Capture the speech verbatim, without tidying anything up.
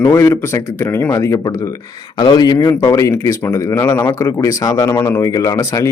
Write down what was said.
நோய் எதிர்ப்பு சக்தி திறனையும் அதிகப்படுத்துது. அதாவது இம்யூன் பவரை இன்க்ரீஸ் பண்ணுது. இதனால் நமக்கு இருக்கக்கூடிய சாதாரணமான நோய்களான சளி.